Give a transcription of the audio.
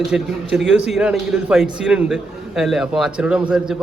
ശരിക്കും ചെറിയൊരു സീനാണെങ്കിൽ ഒരു ഫൈറ്റ് സീൻ ഉണ്ട് അല്ലേ? അപ്പോൾ അച്ഛനോട് സംസാരിച്ചപ്പോൾ.